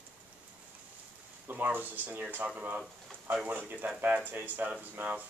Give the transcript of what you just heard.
Lamar was just in here talking about how he wanted to get that bad taste out of his mouth.